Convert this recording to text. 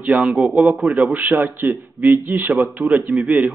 Umuryango w'abakorerabushake bigisha abaturage imibereho.